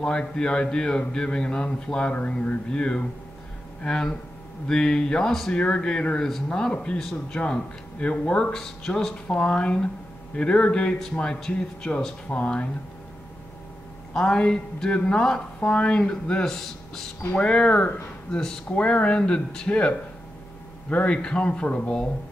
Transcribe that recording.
Like the idea of giving an unflattering review, and the Yasi Irrigator is not a piece of junk. It works just fine. It irrigates my teeth just fine. I did not find this square-ended tip very comfortable.